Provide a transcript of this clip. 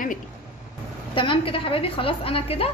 نعمل إيه. تمام كده حبايبي، خلاص أنا كده.